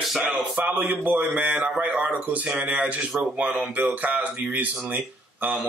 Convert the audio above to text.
Yo, follow your boy, man. I write articles here and there. I just wrote one on Bill Cosby recently.